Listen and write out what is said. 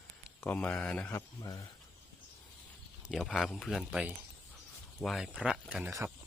ก็มานะครับมา เดี๋ยวพาเพื่อนๆไป ไหว้พระกันนะครับ